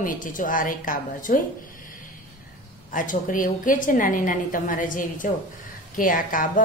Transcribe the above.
છે. જો આ રહી કાબર, જોઈ? આ છોકરી એવું કે છે, નાની નાની તમારા જેવી, જો કે આ કાબર.